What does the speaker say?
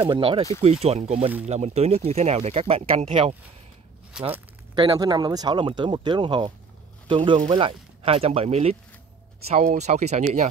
Mình nói là cái quy chuẩn của mình là mình tưới nước như thế nào để các bạn căn theo. Đó. Cây năm thứ 5, năm thứ 6 là mình tưới 1 tiếng đồng hồ, tương đương với lại 270 lít sau khi xả nhụy nha.